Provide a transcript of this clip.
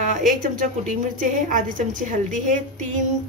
1 चमचा कुटी मिर्ची है, आधी चमची हल्दी है, 3